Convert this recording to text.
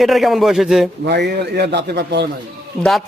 এটার কেমন বয়স হয়েছে? ভাই, এরা দাঁতে পড়ে নাই। দাঁত।